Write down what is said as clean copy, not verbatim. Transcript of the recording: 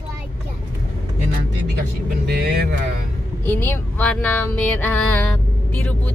Ya nanti dikasih bendera. Ini warna merah, biru putih.